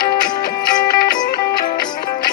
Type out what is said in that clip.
(no speech)